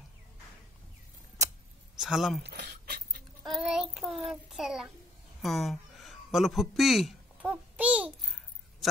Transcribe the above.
সালাম। ওয়ালাইকুম আসসালাম। হ্যাঁ, বলো ফুপ্পি। ফুপ্পি।